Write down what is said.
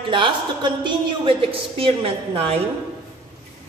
Class, to continue with experiment 9.